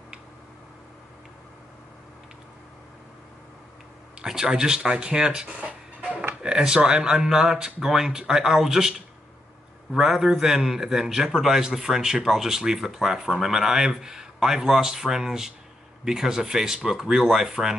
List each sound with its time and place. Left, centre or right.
4.2 s a man's voice: centre
5.5 s music: right
6.4 s a man's voice: centre